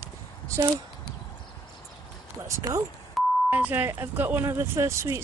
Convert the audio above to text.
So, let's go. Guys, right, I've got one of the first sweet